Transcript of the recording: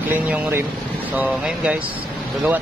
Clean yung rim. So ngayon guys, gagawa